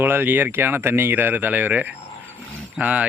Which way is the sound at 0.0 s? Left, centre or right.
Right.